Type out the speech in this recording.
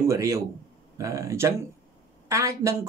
វារាវអញ្ចឹងអាចនឹង។